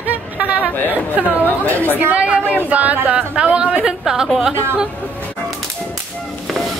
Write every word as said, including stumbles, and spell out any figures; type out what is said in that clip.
Ginaya mo yung bata. Tawa kami ng tawa.